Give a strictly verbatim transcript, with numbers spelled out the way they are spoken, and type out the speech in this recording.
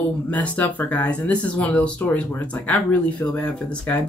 Messed up for guys. And this is one of those stories where it's like, I really feel bad for this guy.